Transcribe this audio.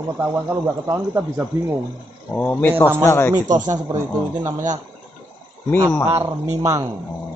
Pengetahuan, kalau nggak ketahuan kita bisa bingung. Oh, mitosnya kayak gitu. Mitosnya seperti itu. Ini namanya mimang. Akar mimang.